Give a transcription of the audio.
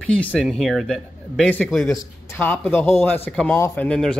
Piece in here that basically this top of the hull has to come off, and then there's